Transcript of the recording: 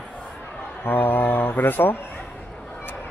그래서.